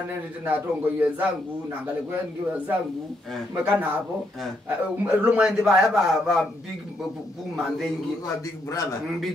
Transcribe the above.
Na atongoi wenzangu, na ngalĩko ĩngĩ wenzangu, mweka navo. Lũmwe nthĩ vaya va big, kuma nthĩ ingĩ. Wa Big Brother. Big.